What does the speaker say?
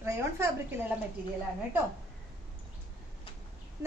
Rayon ഫാബ്രിക്കിലുള്ള material ആണ് കേട്ടോ.